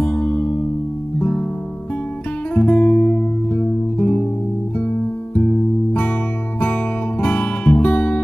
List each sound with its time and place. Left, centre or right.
0.0 s music: left
2.5 s music: left